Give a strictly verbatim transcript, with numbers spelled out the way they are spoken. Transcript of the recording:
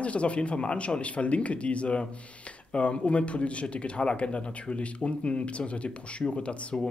Sich das auf jeden Fall mal anschauen. Ich verlinke diese ähm, umweltpolitische Digitalagenda natürlich unten, beziehungsweise die Broschüre dazu.